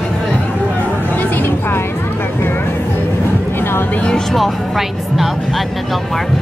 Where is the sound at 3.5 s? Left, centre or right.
Left.